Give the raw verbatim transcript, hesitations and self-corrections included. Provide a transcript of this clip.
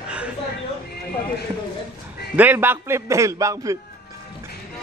Dale, backflip, Dale, backflip.